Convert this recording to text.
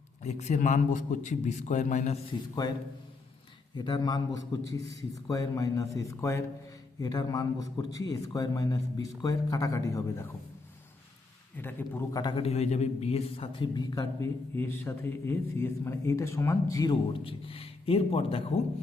এক্সের মান বস করছি b square minus c square, এটার মান বস করছি c square minus a square, এটার মান বস করছি a square minus b square। কাটাকাটি হবে, দেখো, এটাকে পুরো কাটাকাটি হয়ে যাবে। বি এর সাথে বি কাটবে, এর সাথে A, C S, মানে এটা সমান জিরো হচ্ছে। এরপর দেখো।